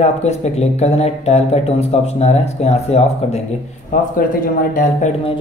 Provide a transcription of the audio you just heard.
आपको इस पर क्लिक कर देना है, dial pad tones का ऑप्शन आ रहा है, इसको यहाँ से ऑफ कर देंगे। ऑफ करते जो हमारे डायल पैड में।